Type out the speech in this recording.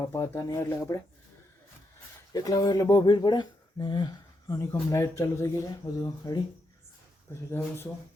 બાપા હતા નહીં એટલે આપણે એકલા હોય એટલે બહુ ભીડ પડે. ને આની કમ લાઇટ ચાલુ થઈ ગઈ છે, બધું રેડી. પછી જાઉં છું.